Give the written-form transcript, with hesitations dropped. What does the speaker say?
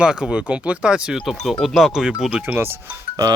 Однаковою комплектацією, тобто однакові будуть у нас.